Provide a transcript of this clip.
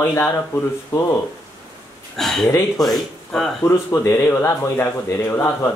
महिला र पुरुषको धेरै थोरै, पुरुषको धेरै होला, महिलाको धेरै होला, अथवा।